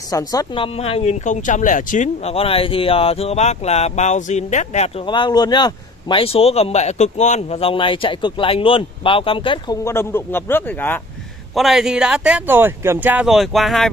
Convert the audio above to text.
Sản xuất năm 2009. Và con này thì thưa các bác là bao zin đét đẹp cho các bác luôn nhá. Máy số gầm bệ cực ngon và dòng này chạy cực lành luôn, bao cam kết không có đâm đụng ngập nước gì cả. Con này thì đã test rồi, kiểm tra rồi qua hai.